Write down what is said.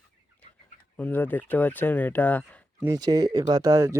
বন্ধুরা দেখতে পাচ্ছেন, এটা নিচে এ পাতা।